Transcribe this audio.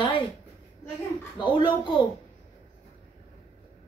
Ay, Lagi. Maulaw ko.